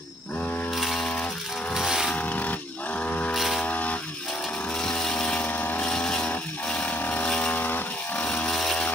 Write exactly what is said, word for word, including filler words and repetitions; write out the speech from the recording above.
(no speech)